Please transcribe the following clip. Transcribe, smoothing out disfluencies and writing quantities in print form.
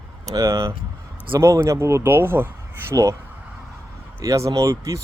Замовлення було довго, йшло. Я замовив піцу.